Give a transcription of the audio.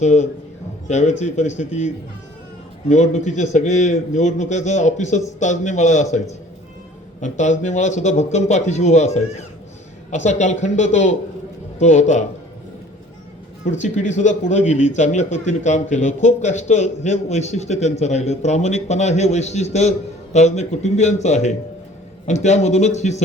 त्यावेळची परिस्थिती, निवडणुकीचे सगळे निवडणुकाचं ऑफिसच ताजनेमाळा असायचं आणि ताजनेमाळा सुद्धा भक्कम पाठीशी उभा असायचा. असा कालखंड तो तो होता. पुढची पिढी सुद्धा पुढे गेली, चांगल्या पद्धतीने काम केलं. खूप कष्ट हे वैशिष्ट्य त्यांचं राहिलं. प्रामाणिकपणा हे वैशिष्ट्य ताजने कुटुंबियांचं आहे आणि त्यामधूनच ही.